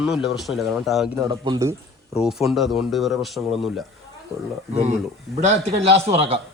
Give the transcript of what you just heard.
ഒന്നുമില്ല, പ്രശ്നമില്ല. കാരണം ടാങ്കിന് അടപ്പുണ്ട്, റൂഫുണ്ട്, അതുകൊണ്ട് വേറെ പ്രശ്നങ്ങളൊന്നുമില്ല. ഉള്ള ഇതന്നെയുള്ളൂ. ഇവിടെ എത്തിക്കാൻ ലാസ്റ്റ് തുറക്കാം.